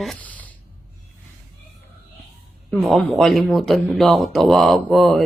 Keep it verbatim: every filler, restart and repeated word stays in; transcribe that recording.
Baka makalimutan mo na ako tawagan.